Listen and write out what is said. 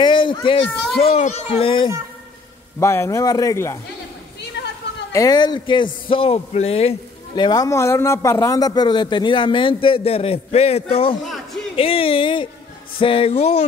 El que sople, vaya, nueva regla. El que sople, le vamos a dar una parranda, pero detenidamente, de respeto. Y según.